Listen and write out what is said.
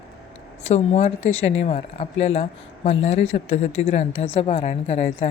सोमवार ते शनिवार आपल्याला मल्हारी सप्तशती ग्रंथाचं पारायण करायचं आहे.